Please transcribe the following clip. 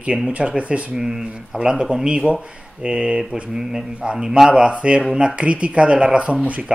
Quien muchas veces, hablando conmigo, pues me animaba a hacer una crítica de la razón musical.